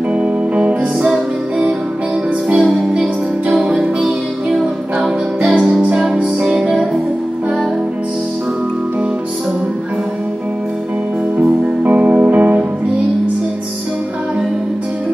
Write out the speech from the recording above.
'Cause every little minute's filled with things to do with me and you, and found that there's no time to see the clouds so, so high. Is it so hard to